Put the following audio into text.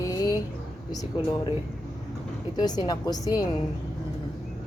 Ito si Colore. Ito si Nakusing.